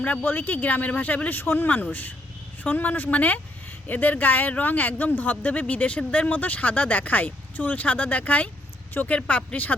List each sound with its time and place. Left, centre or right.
0.0 s speech: left